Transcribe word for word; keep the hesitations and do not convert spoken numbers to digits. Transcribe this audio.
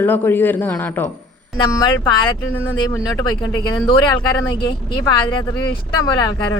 വെള്ളമൊക്കെ ഒഴുകി വരുന്ന കാണാം കേട്ടോ. നമ്മൾ പാലത്തിൽ നിന്ന് ദേ മുന്നോട്ട് പോയിക്കൊണ്ടിരിക്കുന്നത്. എന്തോരം ആൾക്കാരെ നോക്കിയേ. ഈ പാതിരാത്രിയിൽ ഇഷ്ടം പോലെ ആൾക്കാരുണ്ട്.